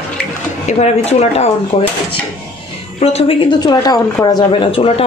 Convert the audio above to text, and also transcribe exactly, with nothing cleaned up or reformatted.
এবার আমি চুলাটা অন করে দিচ্ছি। প্রথমে কিন্তু চুলাটা অন করা যাবে না, চুলাটা।